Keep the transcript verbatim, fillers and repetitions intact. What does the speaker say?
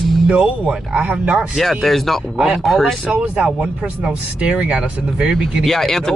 No one. I have not seen. Yeah, there's not one I, person. All I saw was that one person that was staring at us in the very beginning. Yeah, Anthony.